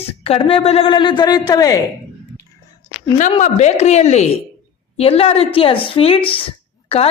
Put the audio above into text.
ಕಡಿಮೆ ಬೆಲೆಗಳಲ್ಲಿ ದೊರೆಯುತ್ತವೆ. ನಮ್ಮ ಬೇಕರಿಯಲ್ಲಿ ಎಲ್ಲ ರೀತಿಯ ಸ್ವೀಟ್ಸ್.